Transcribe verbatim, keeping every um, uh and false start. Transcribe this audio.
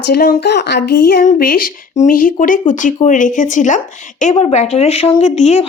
কাঁচা লঙ্কা আগেই আমি বেশ মিহি করে কুচি করে রেখেছিলাম। এবার ব্যাটারের সঙ্গে দিয়ে।